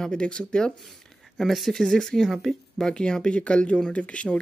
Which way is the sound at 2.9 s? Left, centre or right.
Left.